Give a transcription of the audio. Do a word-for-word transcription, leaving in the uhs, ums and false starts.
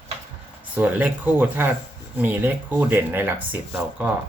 ส่วนเลขคู่ถ้ามีเลขคู่เด่นในหลักสิบเราก็